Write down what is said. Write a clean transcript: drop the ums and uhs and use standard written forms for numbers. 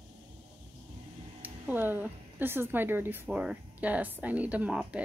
Hello, this is my dirty floor. Yes, I need to mop it.